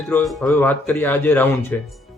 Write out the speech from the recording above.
મિત્રો, હવે વાત કરીએ આ જે રાઉન્ડ છે.